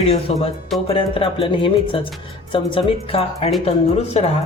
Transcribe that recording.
व्हिडिओसोबत. तोपर्यंत आपलं नेहमीचंच चमचमीत खा आणि तंदुरुस्त राहा.